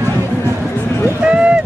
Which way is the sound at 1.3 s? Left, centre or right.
Centre.